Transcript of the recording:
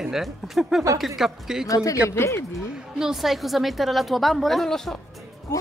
Bene. Anche il cupcake con il Ma te li cupcake. vedi? Non sai cosa mettere alla tua bambola? Non lo so.